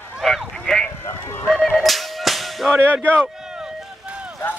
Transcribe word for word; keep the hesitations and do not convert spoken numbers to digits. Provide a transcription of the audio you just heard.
Watch the gate. Go, dude, go.